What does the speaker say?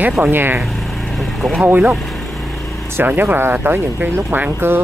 Hết vào nhà cũng hôi lắm. Sợ nhất là tới những cái lúc mà ăn cơm.